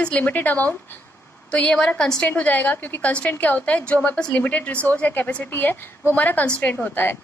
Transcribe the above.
Limited amount, तो ये हमारा कंस्ट्रेंट हो जाएगा, क्योंकि कंस्ट्रेंट क्या होता है, जो हमारे पास लिमिटेड रिसोर्स या कैपेसिटी है वो हमारा कंस्ट्रेंट होता है।